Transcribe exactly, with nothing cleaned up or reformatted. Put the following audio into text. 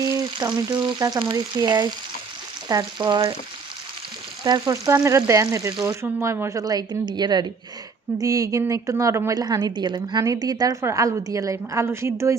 Tomato, কাঁচামরিচ, পেঁয়াজ, তারপর তারপর তো আনেরা দেন রে রসুন, ময় মশলা এখান দিয়ে রাড়ি দিয়ে এখানে একটু নরম হইলে হানি দিয়ে লাইম। হানি দিয়ে তারপর আলু দিয়ে লাইম। আলু সিদ্ধ।